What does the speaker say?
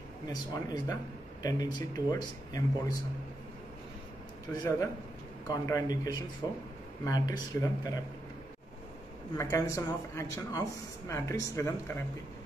Next one is the tendency towards embolism. So these are the contraindications for matrix rhythm therapy. Mechanism of action of matrix rhythm therapy.